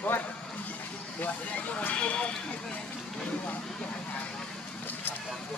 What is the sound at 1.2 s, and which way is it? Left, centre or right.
Speech, left.